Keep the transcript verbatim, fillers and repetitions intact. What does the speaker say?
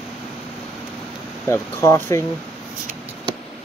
Have coughing.